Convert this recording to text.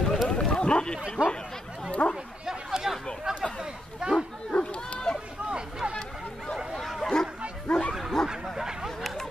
Il est filmé, hein. Il est mort.